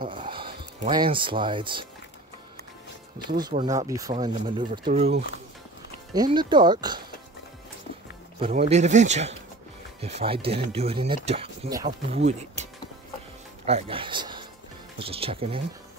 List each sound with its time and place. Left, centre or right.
0.1 s speech: centre
3.3 s speech: centre
8.4 s speech: centre
13.7 s speech: centre